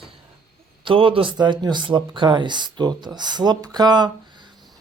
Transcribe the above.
То достатньо слабка істота. Слабка.